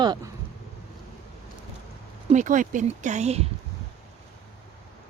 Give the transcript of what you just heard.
ไม่ค่อยเป็นใจ